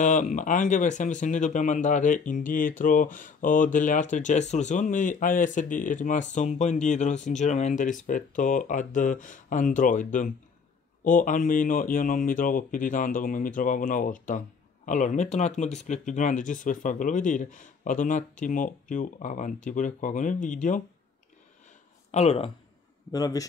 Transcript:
Anche per esempio se noi dobbiamo andare indietro o delle altre gesture, secondo me iOS è rimasto un po' indietro sinceramente rispetto ad Android, o almeno io non mi trovo più di tanto come mi trovavo una volta. Allora, metto un attimo il display più grande giusto per farvelo vedere, vado un attimo più avanti pure qua con il video. Allora, ve lo avvicino.